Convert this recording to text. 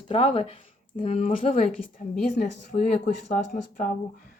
Справи, можливо, якийсь там бізнес, свою якусь власну справу.